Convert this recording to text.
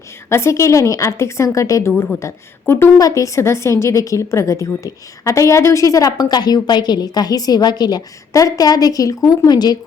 असे केल्याने आर्थिक संकटे दूर होतात, कुटुंबातील सदस्यांची देखील प्रगती होते. आता या दिवशी जर आपण काही उपाय केले, काही सेवा केल्या तर त्या देखील खूप म्हणजे.